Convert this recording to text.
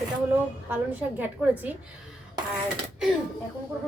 এটা হলো পালং শাক ঘ্যাট করেছি, আর এখন করবো।